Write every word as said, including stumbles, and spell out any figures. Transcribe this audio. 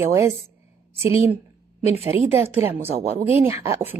جواز سليم من فريدة طلع مزور، وجايين يحققوا في.